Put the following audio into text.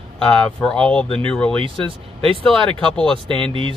For all of the new releases. They still had a couple of standees.